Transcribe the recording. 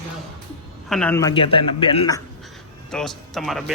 હનાનમાં ગયા હતા એના બેનના. તો તમારા બેન.